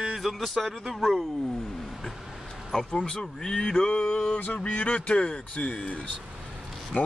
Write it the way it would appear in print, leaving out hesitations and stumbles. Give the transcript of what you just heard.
On the side of the road. I'm from Sarita, Texas.